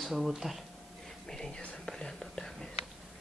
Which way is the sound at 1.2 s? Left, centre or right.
Centre.